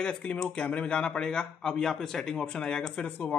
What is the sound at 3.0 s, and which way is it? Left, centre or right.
Speech, left.